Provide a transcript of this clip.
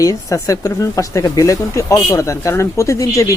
subscribe করে ফেলুন, পাশে থাকা বেল আইকনটি অল করে দেন, কারণ আমি প্রতিদিন যে